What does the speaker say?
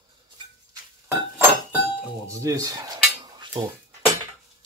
Вот здесь что?